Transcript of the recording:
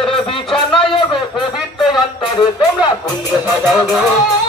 বিছানায় গো পবিত্র অন্তরে তোমরা কুঞ্জ সাজাও গো।